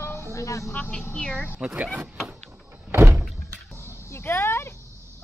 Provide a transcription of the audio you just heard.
I got a pocket here. Let's go. You good?